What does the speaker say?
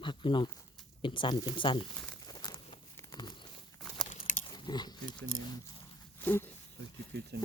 ผักพี่น้อง เป็นสั้นเป็นสั้น Die Pilze nehmen. Soll ich die Pilze?